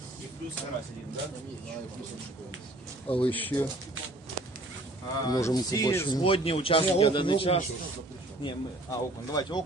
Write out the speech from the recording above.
И плюс карась один, да? Але ще можемо Всі побачити. Згодні учасники на даний час. Ні, ми, окунь, давайте окунь.